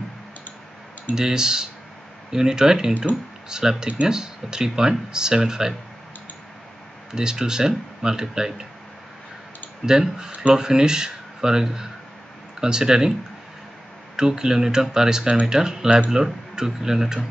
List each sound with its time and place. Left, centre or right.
1.1 s speech: centre
7.1 s speech: centre
9.8 s speech: centre
14.1 s speech: centre